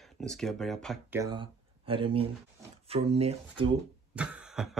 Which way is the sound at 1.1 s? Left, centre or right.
Centre.